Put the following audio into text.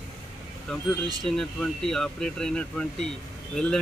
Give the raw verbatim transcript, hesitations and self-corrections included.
కంప్యూటరిస్ట్ అయినటువంటి ఆపరేటర్ అయినటువంటి వెల్దండి.